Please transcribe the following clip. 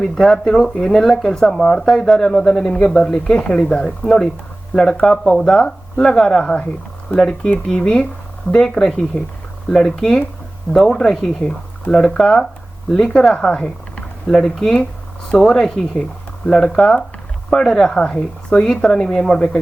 ವಿದ್ಯಾರ್ಥಿಗಳು ಏನೆಲ್ಲ ಕೆಲಸ ಮಾಡ್ತಾ ಇದ್ದಾರೆ ಅನ್ನೋದನ್ನು ನಿಮಗೆ ಬರಲಿಕ್ಕೆ ಹೇಳಿದ್ದಾರೆ. ನೋಡಿ, लड़का पौधा लगा रहा है, लड़की टीवी देख रही है, लड़की दौड़ रही है, लड़का लिख रहा है, लड़की सो रही है, लड़का पढ़ रहा है. ಸೊ ಈ ಥರ ನೀವು ಏನು ಮಾಡಬೇಕಾಗಿದೆ?